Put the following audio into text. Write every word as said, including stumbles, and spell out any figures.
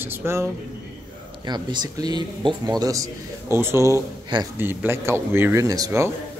As well. Yeah, basically both models also have the blackout variant as well.